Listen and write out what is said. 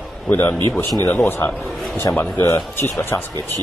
为了弥补心理的落差，就想把这个技术的价值给提。